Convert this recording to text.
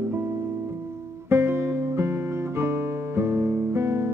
(no speech)